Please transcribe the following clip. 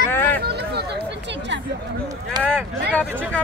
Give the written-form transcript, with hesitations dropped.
Sonra fotoğrafını çekeceğim. Gel. Çık abi, çık abi.